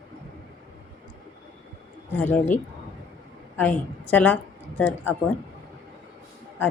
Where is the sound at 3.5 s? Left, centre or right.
Centre.